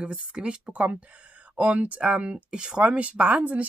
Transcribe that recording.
Gewisses Gewicht bekommen. Und ich freue mich wahnsinnig.